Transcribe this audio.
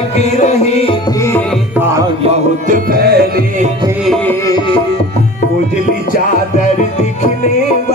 रही थी, आग बहुत फैली थी, उजली चादर दिखने।